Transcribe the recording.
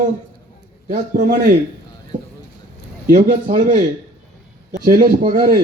त्याचप्रमाणे योगेश साळवे, शैलेश पगारे.